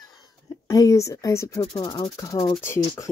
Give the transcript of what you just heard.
I use isopropyl alcohol to clean.